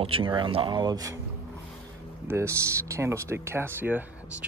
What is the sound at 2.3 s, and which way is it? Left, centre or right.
Speech, centre.